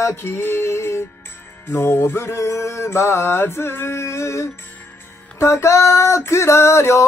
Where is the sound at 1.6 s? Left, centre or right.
Left.